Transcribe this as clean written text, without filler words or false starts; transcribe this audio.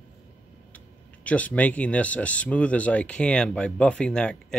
Just making this as smooth as I can by buffing that